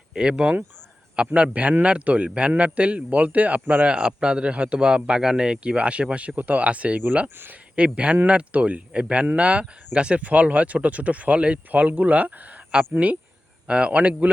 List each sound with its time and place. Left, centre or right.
0.1 s a man's voice: centre; by 13.1 s right
13.7 s a man's voice: right